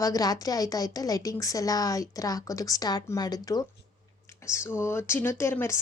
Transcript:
ಅವಾಗ ರಾತ್ರಿ ಆಯ್ತಾ ಆಯ್ತಾ ಲೈಟಿಂಗ್ಸ್ ಎಲ್ಲ ಈ ಥರ ಹಾಕೋದಕ್ಕೆ ಸ್ಟಾರ್ಟ್ ಮಾಡಿದ್ರು. ಸೊ ಚಿನ್ನತೇರು.